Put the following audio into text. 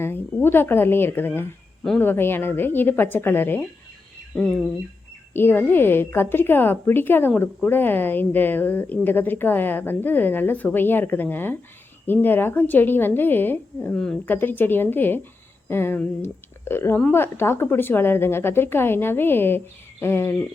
ஊதா கலர்லேயும் இருக்குதுங்க. 3 வகையானது. இது பச்சை கலரு. இது வந்து கத்திரிக்காய் பிடிக்காதவங்களுக்கு கூட இந்த கத்திரிக்காய் வந்து நல்ல சுவையாக இருக்குதுங்க. இந்த ரகம் செடி வந்து கத்திரி செடி வந்து ரொம்ப தாக்கு பிடிச்சி வளருதுங்க. கத்திரிக்காய்னாவே.